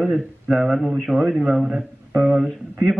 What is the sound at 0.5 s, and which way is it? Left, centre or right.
Speech, centre.